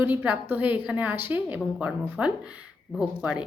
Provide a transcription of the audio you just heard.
প্রাপ্ত হয়ে এখানে আসে এবং কর্মফল ভোগ করে।